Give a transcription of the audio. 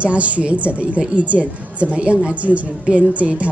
家学者的一个意见，怎么样来进行编这一套。